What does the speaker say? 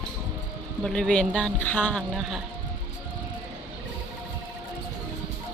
บริเวณด้านข้างนะคะ